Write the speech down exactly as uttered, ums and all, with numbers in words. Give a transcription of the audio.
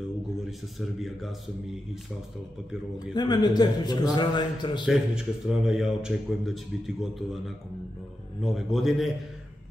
Ugovori sa Srbija gasom i, i sva ostala papirologija. Ne, mene tehnička strana interesuje. Tehnička strana, ja očekujem da će biti gotova nakon nove godine.